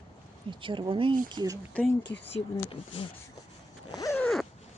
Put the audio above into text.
І червоненькі, і жовтенькі, всі вони тут є.